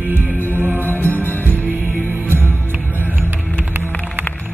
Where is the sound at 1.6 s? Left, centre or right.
Right.